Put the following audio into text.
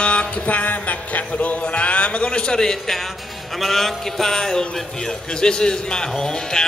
Occupy my capital and I'm gonna shut it down. I'm gonna occupy Olympia, 'cause this is my hometown.